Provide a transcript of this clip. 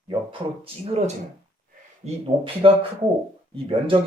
옆으로 찌그러지는, 이 높이가 크고 이 면적이